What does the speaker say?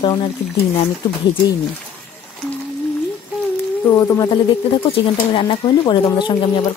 কারণে আর কি দিই না, আমি একটু ভেজেই নিই। তো তোমরা তাহলে দেখতে থাকো, চিকেনটা আমি রান্না করে নিই, পরে তোমাদের সঙ্গে আমি আবার।